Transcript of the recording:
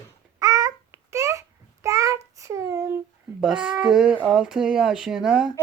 Altı dersin. Bastı 6 yaşına.